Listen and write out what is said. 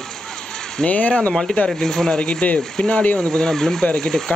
நேராக அந்த multi target இன்ஃபோனை இறக்கிட்டு பின்னாடியே வந்து பார்த்தீங்கன்னா பிளிம்பை இறக்கிட்டு.